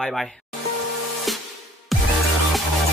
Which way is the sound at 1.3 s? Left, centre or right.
Centre.